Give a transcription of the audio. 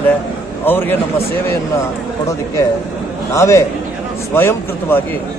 ಅವರಿಗೆ ನಮ್ಮ ಸೇವೆಯನ್ನು ಕೊಡೋದಕ್ಕೆ ನಾವೇ ಸ್ವಯಂಕೃತವಾಗಿ.